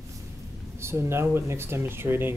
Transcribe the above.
So now what Nick's demonstrating